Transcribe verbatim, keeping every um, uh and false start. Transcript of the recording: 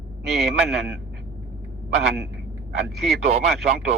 นี่มันนั่น มาหันอันสี่ตัวมาสองตัว